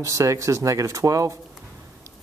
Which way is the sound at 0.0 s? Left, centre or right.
Right.